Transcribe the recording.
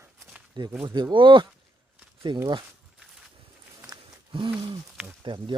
เด็กก็บ่ถือโอ้ สิ่งเลยวะ แต้มเดียว